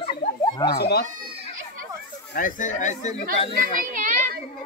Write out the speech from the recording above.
हाँ। ऐसे ऐसे लुकाने।